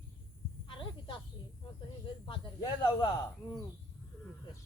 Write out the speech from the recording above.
আরে পিতা আছে, আমার তো বাজারে। যাও গা। হুম।